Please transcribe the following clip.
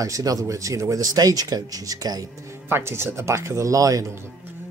In other words, you know, where the stagecoaches came. In fact, it's at the back of the Lion or the